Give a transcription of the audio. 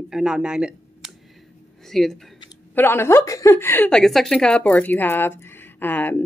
Not a magnet. So you put it on a hook, like a suction cup, or if you have